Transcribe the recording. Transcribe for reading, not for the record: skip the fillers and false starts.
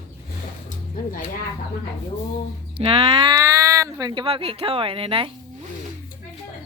เงินขายยาเขามาใหายอยู่ งานเพิ่นก็บอกค่อยๆหน่อยได้